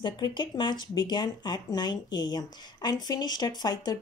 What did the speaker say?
The cricket match began at 9 a.m. and finished at 5:30.